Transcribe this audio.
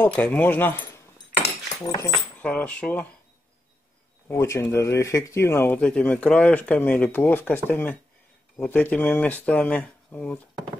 Можно очень хорошо, очень даже эффективно вот этими краешками или плоскостями, вот этими местами, вот.